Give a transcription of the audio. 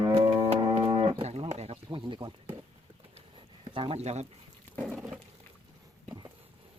จากกระมังแตกครับสิห้วยหินไปก่อน สร้างมันอีกแล้วครับ